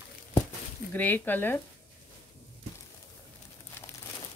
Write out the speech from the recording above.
Grey colour.